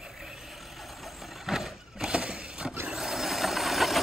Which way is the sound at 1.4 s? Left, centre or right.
Centre.